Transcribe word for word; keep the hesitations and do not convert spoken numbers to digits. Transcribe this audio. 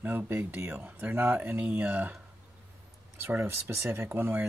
No big deal. They're not any uh, sort of specific one way or